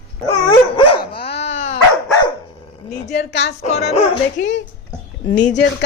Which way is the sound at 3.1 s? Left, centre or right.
Left.